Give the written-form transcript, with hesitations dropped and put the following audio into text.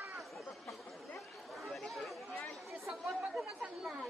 समोर बघू ना त्यांना.